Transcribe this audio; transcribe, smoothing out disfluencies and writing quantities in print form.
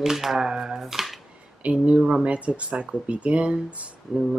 We have a new romantic cycle begins, new